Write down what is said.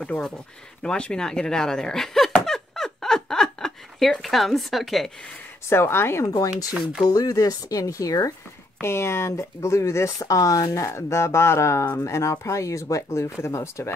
Adorable. Now watch me not get it out of there. Here it comes. Okay, so I am going to glue this in here and glue this on the bottom, and I'll probably use wet glue for the most of it.